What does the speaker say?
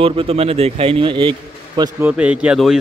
Floor पे तो मैंने देखा ही नहीं है, एक फर्स्ट फ्लोर पे एक या दो ही।